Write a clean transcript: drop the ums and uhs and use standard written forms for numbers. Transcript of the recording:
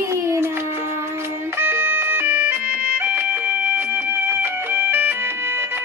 Na.